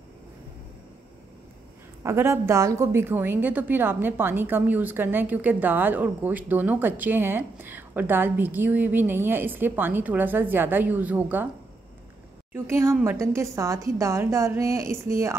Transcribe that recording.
अगर आप दाल को भिगोएंगे तो फिर आपने पानी कम यूज़ करना है, क्योंकि दाल और गोश्त दोनों कच्चे हैं और दाल भीगी हुई भी नहीं है, इसलिए पानी थोड़ा सा ज़्यादा यूज़ होगा। क्योंकि हम मटन के साथ ही दाल डाल रहे हैं, इसलिए।